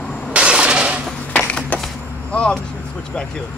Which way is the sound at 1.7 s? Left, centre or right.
Left.